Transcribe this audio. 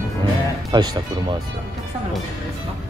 大した車ですよ。お客様の車ですか？